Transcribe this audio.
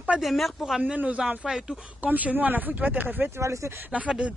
Pas des mères pour amener nos enfants et tout. Comme chez nous en Afrique, tu vas te réveiller, tu vas laisser l'enfant de